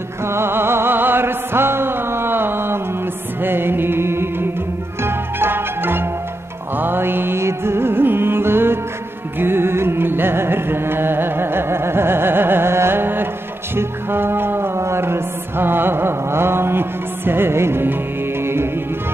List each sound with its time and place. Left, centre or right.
0.2 s music: right
14.8 s mantra: right
18.4 s music: right